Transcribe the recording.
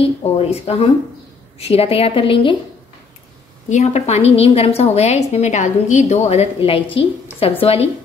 और इसका हम शीरा तैयार कर लेंगे। यहाँ पर पानी नीम गर्म सा हो गया है, इसमें मैं डाल दूंगी 2 अदद इलायची सब्ज़ वाली।